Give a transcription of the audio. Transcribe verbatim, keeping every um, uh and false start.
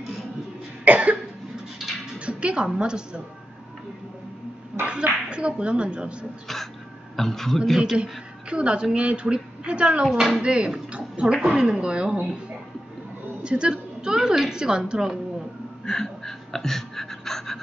두께가 안 맞았어요. 아, 큐, 큐가 고장난 줄 알았어요. 안 근데 이제 큐 나중에 조립 해제하려고 하는데 턱 바로 풀리는 거예요. 제대로 조여져 있지가 않더라고.